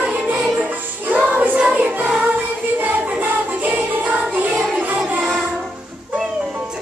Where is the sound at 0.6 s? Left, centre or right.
Right.